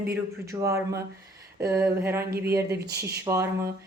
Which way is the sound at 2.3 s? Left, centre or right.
Right.